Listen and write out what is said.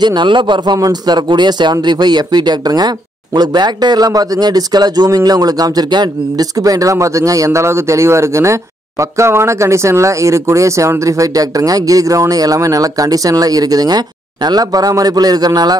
நல்ல பர்ஃபார்மன்ஸ் தரக்கூடிய 735 FE டிராக்டருங்க. உங்களுக்கு பேக் டயர்லாம் பார்த்துங்க, டிஸ்கெல்லாம் ஜூமிங்கில் உங்களுக்கு காமிச்சிருக்கேன். டிஸ்க் பெயிண்டெல்லாம் பார்த்துங்க எந்த அளவுக்கு தெளிவாக இருக்குன்னு. பக்காவான கண்டிஷனில் இருக்கக்கூடிய 735 டிராக்டருங்க. கீர் கிரவுண்டு எல்லாமே நல்ல கண்டிஷனில் இருக்குதுங்க. நல்லா பராமரிப்பில் இருக்கிறனால.